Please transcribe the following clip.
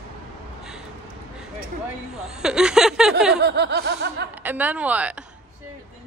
Wait, why are you laughing? And then what?